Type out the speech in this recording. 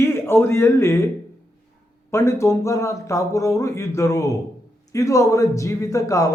ಈ ಅವಧಿಯಲ್ಲಿ ಪಂಡಿತ್ ಓಂಕಾರನಾಥ್ ಠಾಕೂರ್ ಅವರು ಇದ್ದರು. ಇದು ಅವರ ಜೀವಿತ ಕಾಲ.